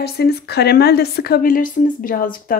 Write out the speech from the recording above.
İsterseniz karamel de sıkabilirsiniz. Birazcık daha.